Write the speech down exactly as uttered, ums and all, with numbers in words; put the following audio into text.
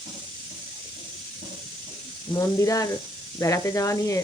মন্দিরার বেড়াতে যাওয়া নিয়ে।